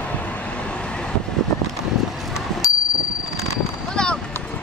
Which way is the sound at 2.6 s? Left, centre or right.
Left.